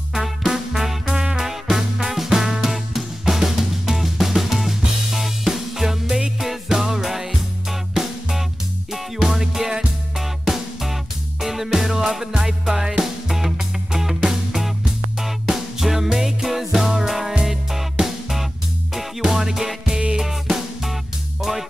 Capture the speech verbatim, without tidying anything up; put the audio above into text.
Jamaica's alright if you wanna get in the middle of a knife fight. Jamaica's alright if you wanna get AIDS or